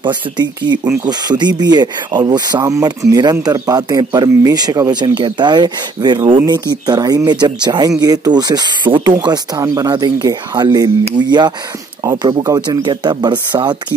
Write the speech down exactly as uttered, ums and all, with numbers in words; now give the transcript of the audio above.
उपस्थिति की उनको सुधि भी है और वो सामर्थ निरंतर पाते हैं। परमेश्वर का वचन कहता है वे रोने की तराई में जब जाएंगे तो उसे सोतों का स्थान बना देंगे। हालेलुया। और प्रभु का वचन कहता है बरसात की।